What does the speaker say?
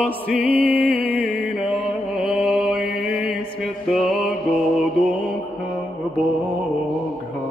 Сына и Святаго Духа, Бога.